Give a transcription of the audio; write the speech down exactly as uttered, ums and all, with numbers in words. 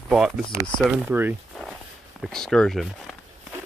Bought, this is a seven three Excursion.